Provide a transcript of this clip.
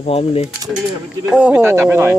พร้อมเลย โอ้โห จับให้หน่อย